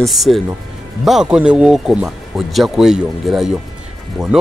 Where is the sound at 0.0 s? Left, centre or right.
Centre.